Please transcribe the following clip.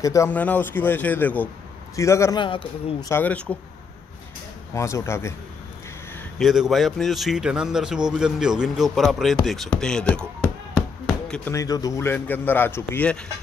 कहते हमने ना उसकी वजह से, देखो सीधा करना सागर इसको वहाँ से उठा के। ये देखो भाई अपनी जो सीट है ना अंदर से वो भी गंदी होगी, इनके ऊपर आप रेत देख सकते हैं। ये देखो कितनी जो धूल है इनके अंदर आ चुकी है।